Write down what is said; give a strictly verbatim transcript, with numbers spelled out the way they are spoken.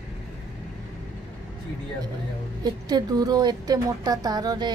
ଚିଡ଼ିଆ ଭଳିଆ ଉଡୁଛି। ଏତେ ଦୂର, ଏତେ ମୋଟା ତାରରେ।